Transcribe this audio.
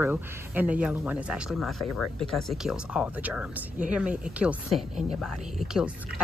And the yellow one is actually my favorite because it kills all the germs. You hear me? It kills scent in your body. It kills.